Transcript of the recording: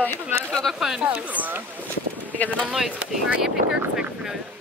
Nee, volgens mij is dat ook gewoon in de supermarkt. Ik heb het nog nooit gezien. Maar hier heb je kurkentrekker voor nodig.